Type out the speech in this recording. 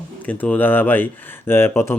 কিন্তু দাদাভাই প্রথম।